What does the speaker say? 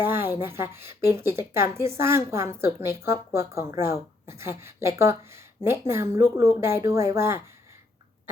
ได้นะคะ เป็นกิจกรรมที่สร้างความสุขในครอบครัวของเรานะคะ และก็แนะนำลูกๆได้ด้วยว่า